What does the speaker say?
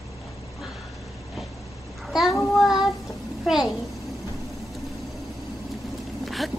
That was pretty.